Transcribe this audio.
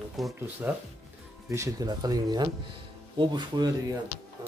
Ko'rib turibsizlar, вешалка lar qilingan, обувь qo'yadigan.